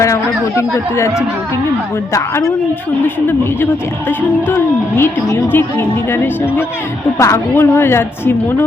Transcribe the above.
আমরা বোটিং করতে যাচ্ছি। বোটিংয়ে দারুণ সুন্দর সুন্দর মিউজিক হচ্ছে, এত সুন্দর হিট মিউজিক হিন্দি গানের সঙ্গে, তো পাগল হয়ে যাচ্ছি মনে।